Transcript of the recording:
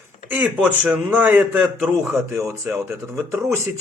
І починаєте трухати оце. От этот ви трусите.